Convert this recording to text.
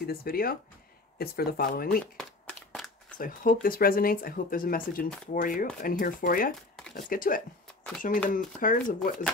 This video, it's for the following week. So I hope this resonates. I hope there's a message in here for you. Let's get to it. So show me the cards of what is